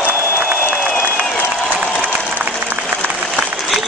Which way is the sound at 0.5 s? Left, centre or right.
Right.